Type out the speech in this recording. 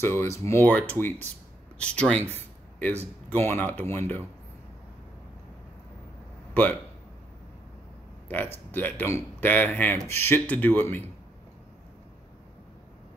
So it's more tweets, strength is going out the window. But that don't have shit to do with me.